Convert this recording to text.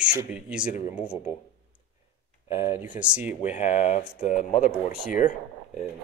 Should be easily removable. And you can see we have the motherboard here in